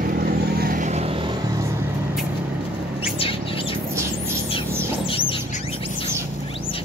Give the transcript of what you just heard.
(no speech)